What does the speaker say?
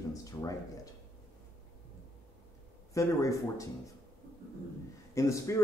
To write yet. February 14th. In the spirit